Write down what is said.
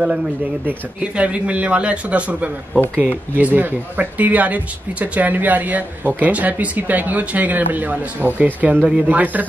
अलग मिल जाएंगे, देख सकते हैं। ये फैब्रिक मिलने वाला है 110 रुपए में। ओके, ये देखिए पट्टी भी आ रही है, पीछे चैन भी आ रही है। ओके। 6 पीस की पैकिंग और 6 कलर मिलने वाले हैं। ओके, इसके अंदर ये देखिए।